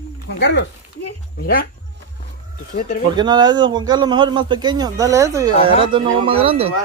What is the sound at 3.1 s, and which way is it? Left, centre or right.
Speech, centre.